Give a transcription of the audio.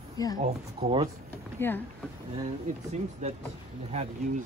Yeah. Of course. Yeah. And it seems that they have used.